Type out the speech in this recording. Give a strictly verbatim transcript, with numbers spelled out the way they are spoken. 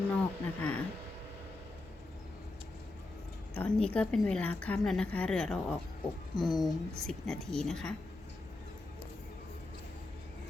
นอกนะคะ ตอนนี้ก็เป็นเวลาค่ำแล้วนะคะ เรือเราออกหกโมงสิบนาทีนะคะ